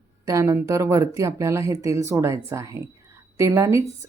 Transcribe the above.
त्यानंतर वरती आपल्याला हे तेल सोडायचं आहे. तेलानेच.